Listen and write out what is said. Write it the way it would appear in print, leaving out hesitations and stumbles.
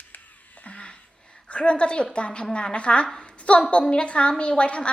เครื่องก็จะหยุดการทำงานนะคะ ส่วนปุ่มนี้นะคะมีไว้ทำ